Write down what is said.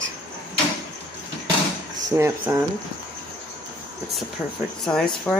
Snaps on. It's the perfect size for